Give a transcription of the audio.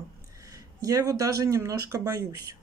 Я его даже немножко боюсь.